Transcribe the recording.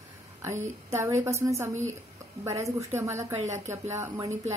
आणि त्यावेळेपासूनच आम्ही बऱ्याच गोष्टी आम्हाला कळल्या की आपला मनी प्लॅन.